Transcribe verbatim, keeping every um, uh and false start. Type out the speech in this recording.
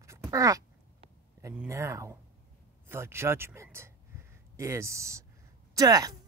And now, the judgment is death.